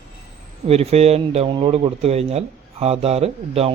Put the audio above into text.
Verify and download കൊടുത്തു കഴിഞ്ഞാൽ ആധാർ.